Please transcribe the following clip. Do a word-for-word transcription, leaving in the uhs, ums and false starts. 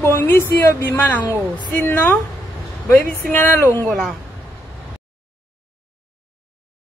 Bongisi yo bima nango, sinon boyebisi nga nalongola.